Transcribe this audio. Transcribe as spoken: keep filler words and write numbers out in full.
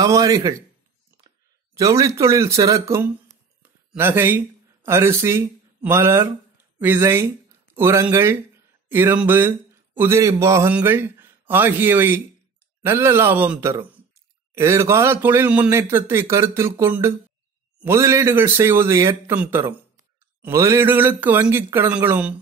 வியாபாரிகள் ஜவுளித்தொழில் சிறக்கும். நகை, அரிசி, மலர், விதை, உரங்கள், இரும்பு, உதிரி பாகங்கள் ஆகியவை நல்ல லாபம் தரும். எதிர்கால தொழில் முன்னேற்றத்தை கருத்தில் கொண்டு முதலீடுகள் செய்வது ஏற்றம் தரும். முதலீடுகளுக்கு வங்கிக் கடன்களும்.